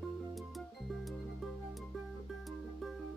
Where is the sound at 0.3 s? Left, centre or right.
Centre.